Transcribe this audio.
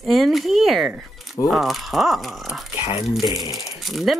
In here. Ooh. Aha. Candy.